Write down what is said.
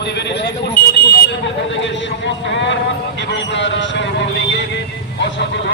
পক্ষ থেকে সুমন ধর এবং তার সহকর্মীকে অসংখ্য।